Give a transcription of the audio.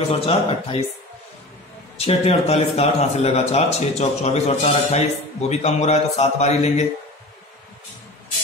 और 4 28, 6 8 48 का 8 हासिल लगा 4, 6 चौक 24 और 4 28, वो भी कम हो रहा है तो 7 बार ही लेंगे।